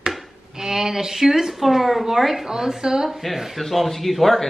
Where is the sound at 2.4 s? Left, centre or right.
Centre.